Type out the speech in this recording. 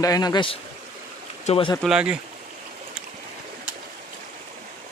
Nggak enak guys. Coba satu lagi.